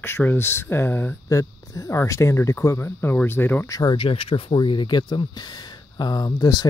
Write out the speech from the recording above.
Extras that are standard equipment. In other words, they don't charge extra for you to get them. This